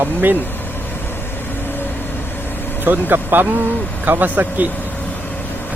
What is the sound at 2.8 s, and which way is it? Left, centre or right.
Speech, right.